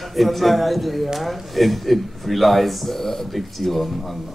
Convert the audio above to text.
It relies a big deal on.